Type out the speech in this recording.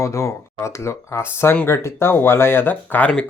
ಮೊದಲು ಅಸಂಘಟಿತ ವಲಯದ ಕಾರ್ಮಿಕರು.